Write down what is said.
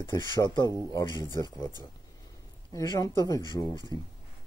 Եթե շատ է ու արժեզրկված է։ Էժան տվեք ժողովրդին։